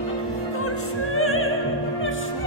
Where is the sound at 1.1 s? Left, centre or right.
Left.